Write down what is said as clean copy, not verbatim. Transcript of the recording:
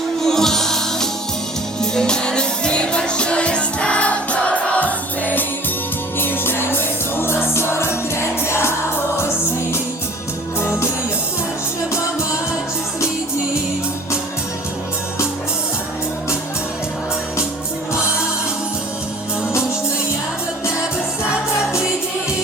Мам, ти мене вибач, що я став дорослим, і вже минула 43-я осінь, коли я вперше побачив свій дім. Мам, а можна я до тебе завтра приїду?